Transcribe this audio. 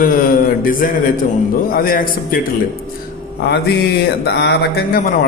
Design ఏదైతే ఉందో అది యాక్సెప్ట్ చేయటం లేదు. అది ఆ రకంగా మనం.